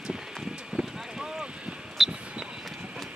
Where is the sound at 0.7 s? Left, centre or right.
Right.